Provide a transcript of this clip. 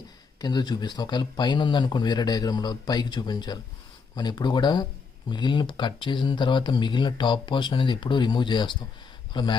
కింద చూపిస్తాం. ఒకవేళ పైన ఉందనుకోండి వేరే డయాగ్రామ్లో, పైకి చూపించాలి. మనం ఎప్పుడు కూడా మిగిలిన కట్ చేసిన తర్వాత మిగిలిన టాప్ పోర్షన్ అనేది ఎప్పుడూ రిమూవ్ చేస్తాం. అలా.